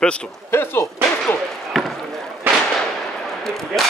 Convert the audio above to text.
Pistol. Pistol. Pistol.